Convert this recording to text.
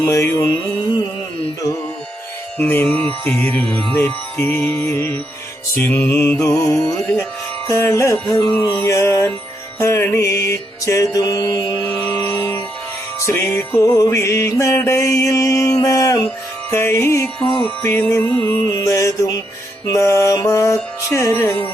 ഓർമ്മയുണ്ടോ നിൻ തിരുനെറ്റിയിൽ സിന്ദൂര കളഭം ഞാൻ അണിയിച്ചതും ശ്രീകോവിൽ നടയിൽ നാം കൈകൂപ്പി നിന്നതും നാമാക്ഷരങ്ങൾ.